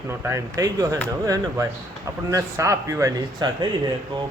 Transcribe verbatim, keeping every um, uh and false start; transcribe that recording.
નો time થઈ ગયો છે ને હવે હે ને ભાઈ, આપણને ચા પીવાની ઈચ્છા થઈ છે તો.